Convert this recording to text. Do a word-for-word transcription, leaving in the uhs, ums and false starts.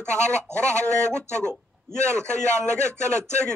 Horaha loogu tago, yeelka yaan laga kala tegin.